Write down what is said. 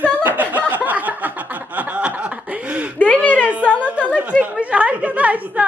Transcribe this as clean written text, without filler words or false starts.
Demir'e salatalık çıkmış arkadaşlar.